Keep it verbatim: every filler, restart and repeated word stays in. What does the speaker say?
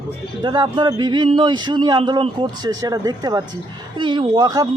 দাদা, আপনারা বিভিন্ন ইস্যু নিয়ে আন্দোলন করছে সেটা দেখতে পাচ্ছি, কিন্তু এই ওয়াকফ।